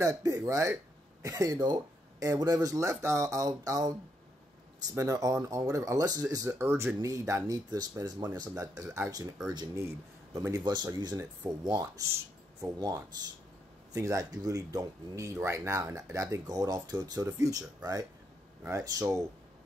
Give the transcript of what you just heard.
That thing, right? You know, and whatever's left, I'll spend it on whatever. Unless it's an urgent need, I need to spend this money on something that is actually an urgent need. But many of us are using it for wants, things that you really don't need right now, and I think hold off till the future, right? All right. So.